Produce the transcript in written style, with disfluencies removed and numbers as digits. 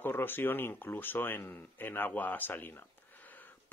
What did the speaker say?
Corrosión incluso en agua salina.